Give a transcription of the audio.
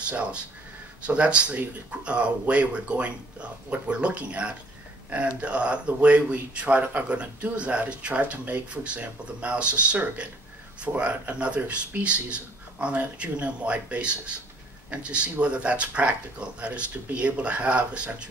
Cells. So that's the way we're going, what we're looking at. And the way we are going to do that is try to make, for example, the mouse a surrogate for another species on a genome-wide basis, and to see whether that's practical. That is, to be able to have essentially